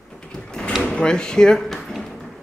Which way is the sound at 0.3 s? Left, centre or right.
Centre.